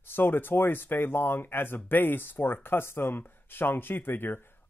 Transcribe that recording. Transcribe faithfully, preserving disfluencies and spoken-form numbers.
SOTA Toys Fei Long as a base for a custom Shang-Chi figure.